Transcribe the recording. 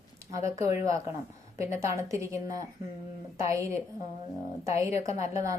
അതൊക്കെ ഒഴിവാക്കണം. പിന്നെ തണുത്തിരിക്കുന്ന തൈരൊക്കെ നല്ലതാണ്.